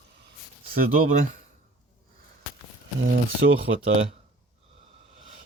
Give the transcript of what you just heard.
Все добре. Всього хватає.